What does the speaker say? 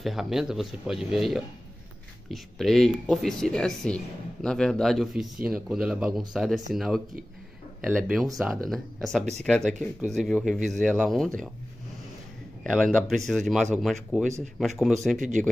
Ferramenta, você pode ver aí, ó. Spray. Oficina é assim. Na verdade, oficina, quando ela é bagunçada, é sinal que ela é bem usada, né? Essa bicicleta aqui, inclusive eu revisei ela ontem, ó. Ela ainda precisa de mais algumas coisas, mas como eu sempre digo,